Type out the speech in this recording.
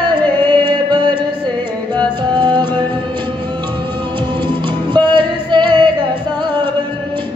रहे बरसेगा सावन, बरसेगा सावन।